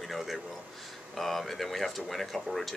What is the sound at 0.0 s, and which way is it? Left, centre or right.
A man's voice, centre.